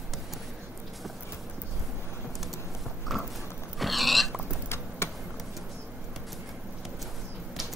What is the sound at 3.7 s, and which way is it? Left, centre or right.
Burping, centre.